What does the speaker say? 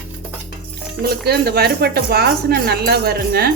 உங்களுக்கு அந்த வறுபட்ட வாசனை நல்லா வருங்க.